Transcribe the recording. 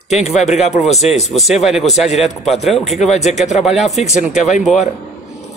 Quem que vai brigar por vocês? Você vai negociar direto com o patrão? O que que ele vai dizer? Quer trabalhar, fica. Se não quer, vai embora.